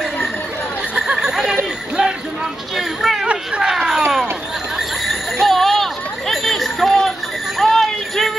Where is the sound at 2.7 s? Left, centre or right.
Centre.